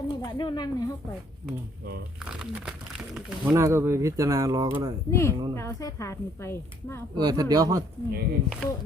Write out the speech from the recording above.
นี่ละแนวนั่งนี่เข้าไป อ๋อ หัวหน้าก็ไปพิจารณารอก็ได้ นี่ ทางโน้นน่ะ เราเอาใส่ถาดนี่ไปมาเอา เออถ้าเดี๋ยวเขา เออ โต๊ะ